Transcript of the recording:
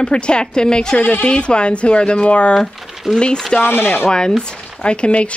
Protect and make sure that these ones, who are the more least dominant ones, I can make